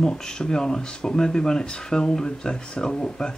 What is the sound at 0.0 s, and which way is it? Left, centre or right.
Speech, centre.